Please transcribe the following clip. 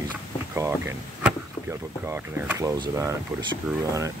Caulking. Got to put caulk in there, close it on it, put a screw on it.